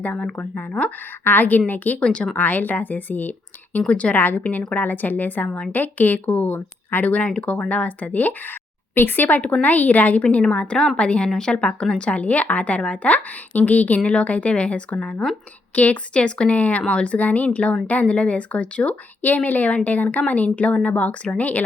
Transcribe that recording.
అనుకుంటున్నాను. ఆ గిన్నెకి కొంచెం ఆయిల్ రాసేసి ఇంకొంచెం రాగి పిండిని కూడా అలా చల్లేసాము అంటే కేకు అడుగున అంటుకోకుండా వస్తుంది. మిక్సీ పట్టుకున్న ఈ రాగి పిండిని మాత్రం 15 నిమిషాలు పక్కన ఉంచాలి. ఆ తర్వాత ఇంక ఈ గిన్నెలోకి అయితే వేసేసుకున్నాను. కేక్స్ చేసుకునే మౌల్స్ కానీ ఇంట్లో ఉంటే అందులో వేసుకోవచ్చు. ఏమీ లేవంటే కనుక మన ఇంట్లో ఉన్న బాక్స్లోనే ఇలా.